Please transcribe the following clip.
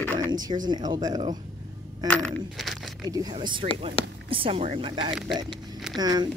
Ones. Here's an elbow. I do have a straight one somewhere in my bag, but